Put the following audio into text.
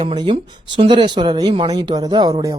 அம்மனையும் சுந்தரேஸ்வரரையும் வணங்கிட்டு வர்றது அவருடைய